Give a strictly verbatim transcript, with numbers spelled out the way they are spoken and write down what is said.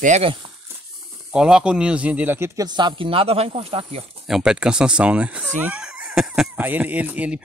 Pega, coloca o ninhozinho dele aqui, porque ele sabe que nada vai encostar aqui, ó. É um pé de cansanção, né? Sim. Aí ele, ele, ele